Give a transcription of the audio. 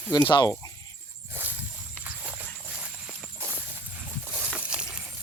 อื่นเช้า